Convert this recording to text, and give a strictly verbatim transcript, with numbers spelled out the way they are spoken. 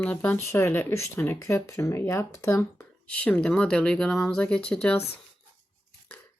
Ben şöyle üç tane köprümü yaptım. Şimdi model uygulamamıza geçeceğiz.